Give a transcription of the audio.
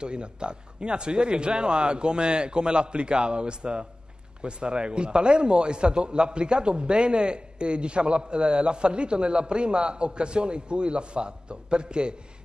In attacco. Ignazio, ieri il Genoa come l'applicava questa regola? Il Palermo l'ha applicato bene, diciamo, l'ha fallito nella prima occasione in cui l'ha fatto, perché?